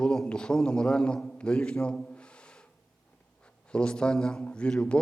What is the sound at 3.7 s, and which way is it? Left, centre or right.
A man's voice, centre.